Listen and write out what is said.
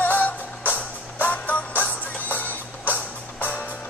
Back on the street.